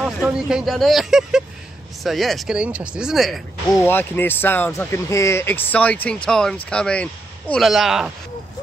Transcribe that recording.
Last time you came down here. So yeah, it's getting interesting, isn't it? Oh, I can hear sounds. I can hear exciting times coming. Oh la la.